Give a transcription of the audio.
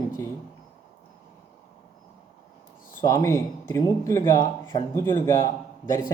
స్వామి త్రిమూర్తులుగా షడ్భుజులుగా దర్శనం.